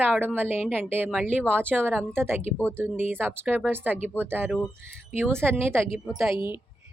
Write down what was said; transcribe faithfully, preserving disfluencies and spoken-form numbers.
రావడం వల్ల ఏంటంటే మళ్ళీ వాచ్ అవర్ అంతా తగ్గిపోతుంది, సబ్స్క్రైబర్స్ తగ్గిపోతారు, వ్యూస్ అన్నీ తగ్గిపోతాయి.